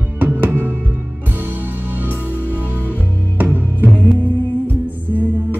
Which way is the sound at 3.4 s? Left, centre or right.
Right.